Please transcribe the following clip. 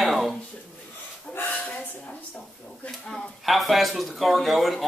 Now, I'm not stressing. I just don't feel good. How fast was the car going?